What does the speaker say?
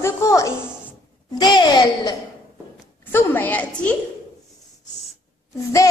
أصدقائي دال، ثم يأتي.